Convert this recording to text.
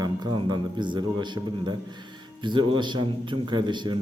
Kanalından da bizlere ulaşabilirler. Bize ulaşan tüm kardeşlerimize